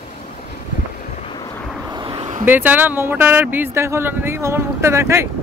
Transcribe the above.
বেচারা মোমোটার আর বীজ দেখা হলো না, দেখি মোমোর মুখটা দেখাই।